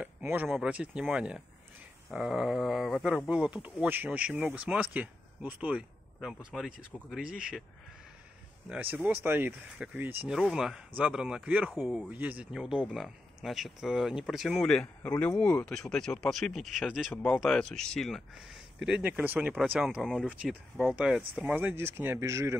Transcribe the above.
Можем обратить внимание. Во-первых, было тут очень-очень много смазки густой. Прям посмотрите, сколько грязища. Седло стоит, как видите, неровно, задрано кверху, ездить неудобно. Значит, не протянули рулевую, то есть вот эти вот подшипники сейчас здесь вот болтаются очень сильно. Переднее колесо не протянуто, оно люфтит, болтается. Тормозные диски не обезжирены.